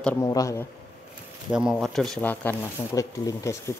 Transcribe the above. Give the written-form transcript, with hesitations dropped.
Termurah ya. Yang mau order silahkan langsung klik di link deskripsi.